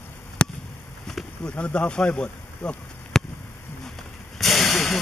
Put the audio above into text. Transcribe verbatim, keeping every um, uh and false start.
Dur, hani daha fay var. Yok.